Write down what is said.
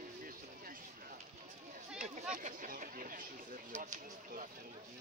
Pierwszy zewnętrzny, to drugi.